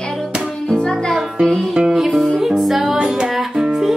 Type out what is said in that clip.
Quero do início até o fim. E fixa olhar.